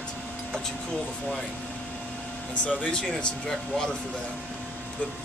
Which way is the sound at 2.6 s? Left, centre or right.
Left.